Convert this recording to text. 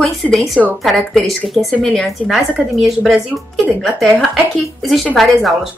Coincidência ou característica que é semelhante nas academias do Brasil e da Inglaterra é que existem várias aulas.